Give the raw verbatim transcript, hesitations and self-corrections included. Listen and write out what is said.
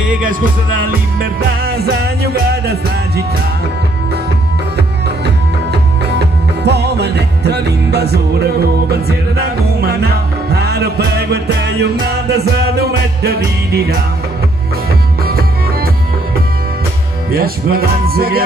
Che scusa la libertà, sa giocata sta città. Poi venette l'invasore con pensiero da comandare, per questa giornata si dovette ritirare. E speranza che